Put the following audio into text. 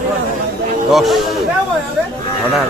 10 হয় না।